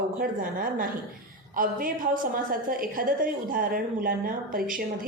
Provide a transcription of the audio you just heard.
अवघड जाणार नाही. अव्ययीभाव समासाचं एखादं तरी उदाहरण मुलांना परीक्षेमध्ये.